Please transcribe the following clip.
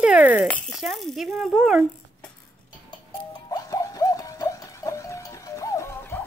Ishan, give him a bone.